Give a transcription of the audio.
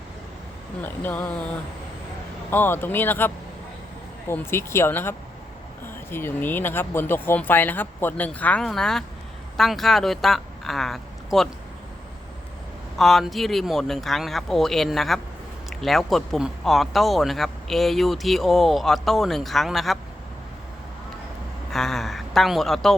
ตรงไหนเนาะ อ๋อตรงนี้นะครับ ปุ่มสีเขียวนะครับ ที่อยู่นี้นะครับ บนตัวโคมไฟนะครับ กดหนึ่งครั้งนะ ตั้งค่าโดยตะ กด on ที่รีโมทหนึ่งครั้งนะครับ on นะครับ แล้วกดปุ่ม auto นะครับ auto auto หนึ่งครั้งนะครับ ตั้งโหมด auto.